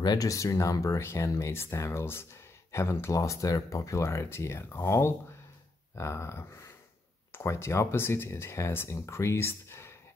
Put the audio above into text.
Registry number handmade Stanvills haven't lost their popularity at all. Quite the opposite, it has increased.